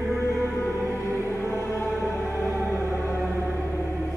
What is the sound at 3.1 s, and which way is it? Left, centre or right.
Music, right.